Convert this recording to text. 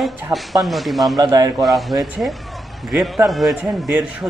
৫৬টি মামলা দায়ের করা হয়েছে। গ্রেপ্তার হয়েছেন ১৫০।